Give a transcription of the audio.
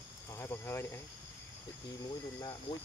អស់ហើយបងហើយនេះឯងទី1លូណា1។